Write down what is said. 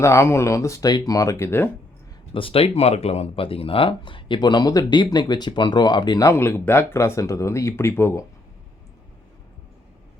ஆமோலில் வந்து straight mark இது. இந்த ஸ்ட்ரைட் மார்க்கில் வந்து பார்த்திங்கன்னா இப்போ நம்ம வந்து டீப் நெக் வச்சு பண்ணுறோம் அப்படின்னா உங்களுக்கு பேக் கிராஸ்ன்றது வந்து இப்படி போகும்.